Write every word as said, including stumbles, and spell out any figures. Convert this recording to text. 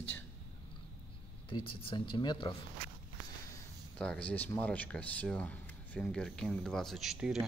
тридцать сантиметров. Так, здесь марочка, все, Finger King двадцать четыре.